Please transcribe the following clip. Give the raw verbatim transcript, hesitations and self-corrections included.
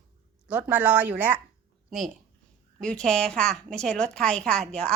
รถมารออยู่แล้ว นี่ wheelchair ค่ะ ไม่ใช่รถใครค่ะ เดี๋ยว